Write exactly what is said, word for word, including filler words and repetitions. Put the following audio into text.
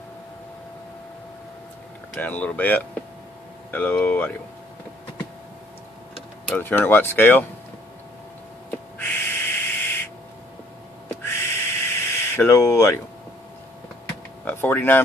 Turn down a little bit. Hello, audio. Another two hundred watt scale. Hello, audio. About forty-nine.